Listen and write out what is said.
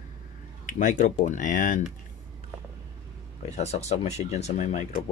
Microphone, ayan. Okay, sasaksak mo siya dyan sa may microphone.